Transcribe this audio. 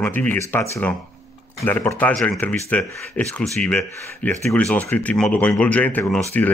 Informativi che spaziano da reportage a interviste esclusive. Gli articoli sono scritti in modo coinvolgente, con uno stile